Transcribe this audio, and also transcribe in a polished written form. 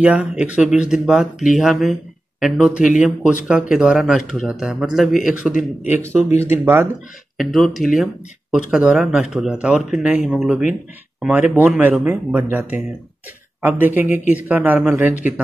यह 120 दिन बाद प्लीहा में एंडोथेलियम कोशिका के द्वारा नष्ट हो जाता है। मतलब ये 120 दिन बाद एंडोथेलियम कोशिका द्वारा नष्ट हो जाता है और फिर नए हीमोग्लोबिन हमारे बोन मैरो में बन जाते हैं। अब देखेंगे कि इसका नॉर्मल रेंज कितना।